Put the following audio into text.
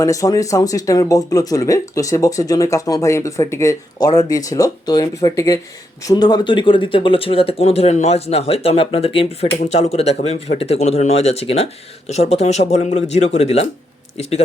মানে সনির সাউন্ড সিস্টেমের বক্সগুলো চলবে। তো সে বক্সের জন্য কাস্টমার ভাই এমপ্লিফায়ারটিকে অর্ডার দিয়েছিল। তো এমপ্লিফায়ারটিকে সুন্দরভাবে তৈরি করে দিতে বলেছিল যাতে কোনো ধরনের নয়েজ না হয়। তো আমি আপনাদেরকে এমপ্লিফায়ারটা এখন চালু করে দেখাবো এমপ্লিফায়ারটিতে কোনো ধরনের নয়েজ আছে কিনা। তো সর্বপ্রথমে সব ভলিউমগুলোকে জিরো করে দিলাম, স্পিকার।